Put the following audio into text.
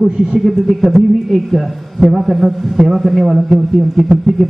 शिष्य के प्रति कभी भी एक सेवा करने वालों के प्रति उनकी तृप्ति के।